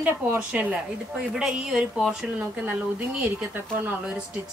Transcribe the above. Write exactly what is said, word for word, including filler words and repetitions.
പോർഷനിൽ ഇതിപ്പോ ഇവിടെ ഈ ഒരു പോർഷനിൽ നോക്കി നല്ല ഒതുങ്ങിയിരിക്കത്തക്കോണുള്ള ഒരു സ്റ്റിച്ച്.